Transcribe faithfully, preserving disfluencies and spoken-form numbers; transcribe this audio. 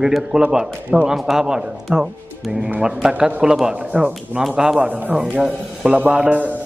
ගෙඩියත් කොළ පාට. ඒ වුණාම කහ පාට වෙනවා. ඔව්. දැන් වට්ටක්කත් කොළ පාට. ඔව්. ඒ වුණාම කහ පාට වෙනවා. ඒක කොළ පාට.